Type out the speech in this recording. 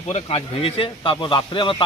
পরে কাঁচ ভেঙেছে, তারপর রাত্রে আমরা।